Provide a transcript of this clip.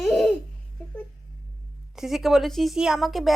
সিসিকে বলো, সিসি আমাকে।